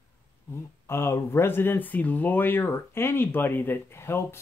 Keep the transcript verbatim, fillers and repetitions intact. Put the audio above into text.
a residency lawyer, or anybody that helps.